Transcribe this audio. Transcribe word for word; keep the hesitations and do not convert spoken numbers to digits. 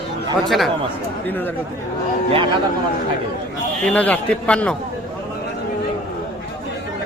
হচ্ছে না। তিন হাজার। এক হাজার কম আছে ষাটে। তিন হাজার তিপ্পান্ন।